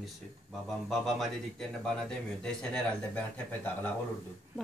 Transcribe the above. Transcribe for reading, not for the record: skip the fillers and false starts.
Babam babama dediklerini bana demiyor. Desen herhalde ben tepe taklak olurdum.